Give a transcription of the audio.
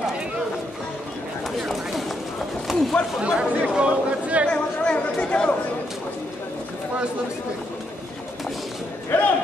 That's it. Otra vez, repítelo. First little stick.